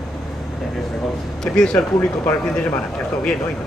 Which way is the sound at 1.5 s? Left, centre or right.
Centre.